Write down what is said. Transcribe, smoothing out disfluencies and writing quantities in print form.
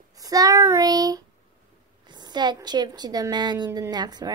Sorry, said Chip to the man in the next.